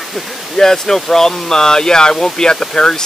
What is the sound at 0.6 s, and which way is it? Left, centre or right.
Speech, centre.